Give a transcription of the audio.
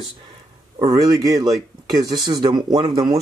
Really good, like, because this is the one of the most